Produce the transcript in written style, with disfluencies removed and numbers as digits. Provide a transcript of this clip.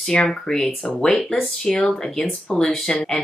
Serum creates a weightless shield against pollution and